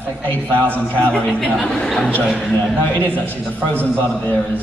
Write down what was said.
Like 8,000 calories. No, I'm joking. Yeah. No, it is actually. The frozen butterbeer is.